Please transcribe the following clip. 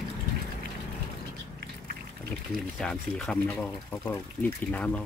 เขาจะกลืน3-4 คำแล้วก็เขาก็รีบกินน้ำแล้ว